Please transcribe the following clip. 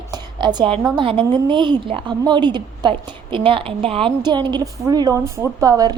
ചേട്ടനൊന്നും അനങ്ങുന്നേ ഇല്ല, അമ്മ അവിടെ ഇരിപ്പായി. പിന്നെ എന്റെ ആൻറ്റി ആണെങ്കിൽ full on food പവറിൽ.